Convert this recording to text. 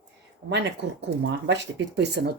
У мене куркума, бачите, підписано.